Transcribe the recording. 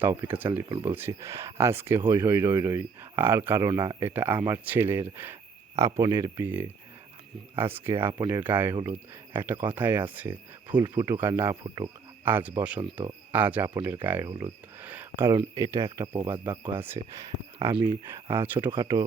তৌফিক হাসান লিপন বলছি। আজকে হই হই রই রই আর কারো না, এটা আমার ছেলের আপনের বিয়ে। আজকে আপনের গায়ে হলুদ। একটা কথাই আছে, ফুল ফুটুক আর না ফুটুক, আজ বসন্ত, আজ আপনের গায়ে হলুদ। কারণ এটা একটা প্রবাদ বাক্য আছে। আমি ছোটোখাটো।